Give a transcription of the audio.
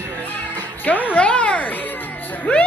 Go Roar! Woo!